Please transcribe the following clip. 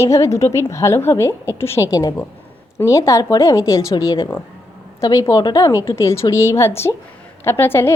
এইভাবে দুটো পিঠ ভালোভাবে একটু সেঁকে নেব, নিয়ে তারপরে আমি তেল ছড়িয়ে দেব। তবে এই পরোটাটা আমি একটু তেল ছড়িয়েই ভাজছি, আপনারা চাইলে।